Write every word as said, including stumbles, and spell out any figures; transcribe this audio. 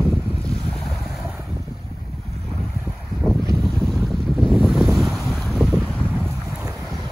(no speech)